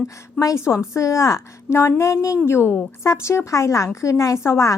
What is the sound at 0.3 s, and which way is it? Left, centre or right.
A woman's voice, left.